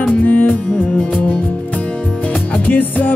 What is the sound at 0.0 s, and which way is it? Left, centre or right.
Music, left.